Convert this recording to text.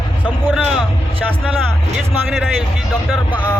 संपूर्ण शासनाला हीच मागणी राहील की डॉक्टर.